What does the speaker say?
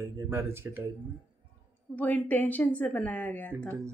Marriage के time में। वो इंटेंशन से बनाया गया था।